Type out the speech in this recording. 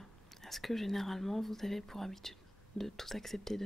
Est-ce que généralement vous avez pour habitude de tout accepter de